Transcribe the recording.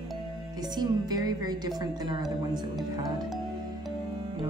They seem very, very different than our other ones that we've had. You know,